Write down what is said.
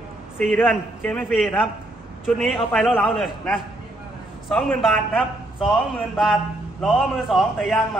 4 เดือนเคลมให้ฟรีนะครับ ชุดนี้เอาไปแล้วเล้าเลยนะ20,000 บาทนะครับ20,000 บาทล้อมือสองแต่ยางใหม่